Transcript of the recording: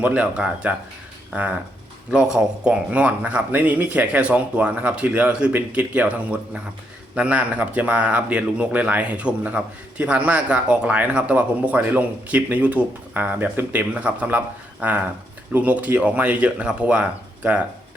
หมดแล้วก็จะ รอเขากล่องนอนนะครับ ในนี้มีแค่สองตัวนะครับ ที่เหลือก็คือเป็นเกล็ดแก้วทั้งหมดนะครับนานๆนะครับจะมาอัปเดตลูกนกหลายๆให้ชมนะครับ ที่ผ่านมาก็ออกหลายนะครับ แต่ว่าผมไม่ค่อยได้ลงคลิปใน YouTube แบบเต็มๆนะครับสำหรับ ลูกนกที่ออกมาเยอะๆนะครับ เพราะว่าก็